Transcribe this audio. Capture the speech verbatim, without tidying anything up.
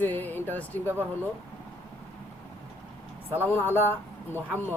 Interesting ব্যাপার হলো সালামুন আলা মুহাম্মদ।